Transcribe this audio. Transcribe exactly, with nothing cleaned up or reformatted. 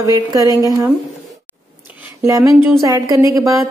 Wait करेंगे हम। Lemon juice add करने के बाद।